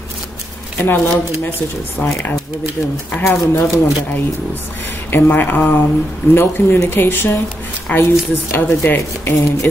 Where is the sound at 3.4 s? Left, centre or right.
Left.